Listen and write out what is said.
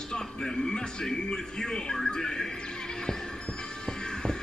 Stop them messing with your day.